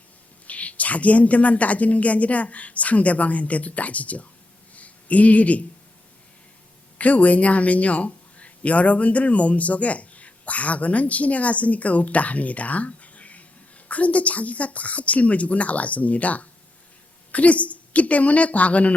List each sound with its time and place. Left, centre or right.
0.4 s speech: left
4.7 s a sound: left
7.0 s speech: left